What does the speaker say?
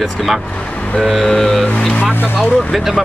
Jetzt gemacht. Ich mag das Auto, wird immer